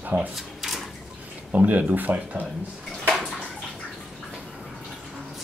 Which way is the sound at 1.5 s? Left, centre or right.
Right.